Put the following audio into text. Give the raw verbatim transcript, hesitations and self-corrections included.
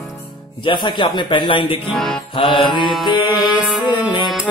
जैसा कि आपने पहली लाइन देखी, हर देश में।